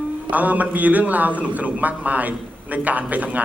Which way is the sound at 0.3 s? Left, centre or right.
Right.